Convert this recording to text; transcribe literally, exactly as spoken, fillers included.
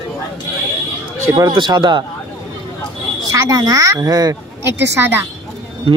এবারে তো সাদা। সাদা না? হ্যাঁ। একটু সাদা।